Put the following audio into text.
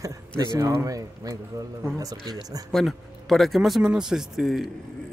De que mi mamá me inculcó las orquídeas. Bueno, para que más o menos.